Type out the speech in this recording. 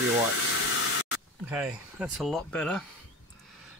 Wipes. Okay, that's a lot better.